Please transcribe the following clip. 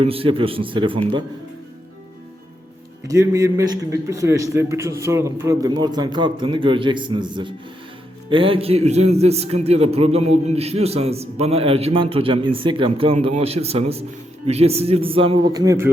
Görüntüsü yapıyorsunuz telefonda. 20-25 günlük bir süreçte bütün sorunun, problemin ortadan kalktığını göreceksinizdir. Eğer ki üzerinizde sıkıntı ya da problem olduğunu düşünüyorsanız bana Ercüment Hocam Instagram kanalından ulaşırsanız ücretsiz yıldızname bakımı yapıyorum.